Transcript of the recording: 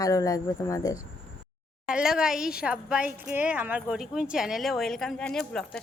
ভালো লাগবে তোমাদের। হ্যালো গাই, সবাইকে আমার গৌরী কুইন চ্যানেলে welcome জানিয়ে ব্লগটা।